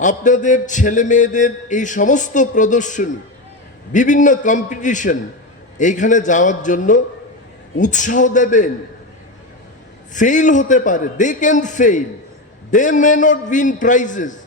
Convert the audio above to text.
আপনাদের ছেলে মেয়েদের এই সমস্ত প্রদর্শনী, বিভিন্ন কম্পিটিশন, এইখানে যাওয়ার জন্য উৎসাহ দেবেন। ফেল হতে পারে, they can fail, they may not win prizes.